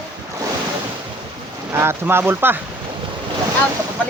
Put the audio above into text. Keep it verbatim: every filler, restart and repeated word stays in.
At humabol pa.